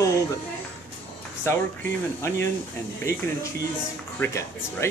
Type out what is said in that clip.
Sour cream and onion and bacon and cheese crickets, right?